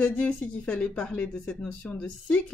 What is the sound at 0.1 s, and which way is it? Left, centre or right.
A woman's voice, centre.